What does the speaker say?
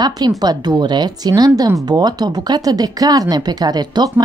Prin pădure, ținând în bot o bucată de carne pe care tocmai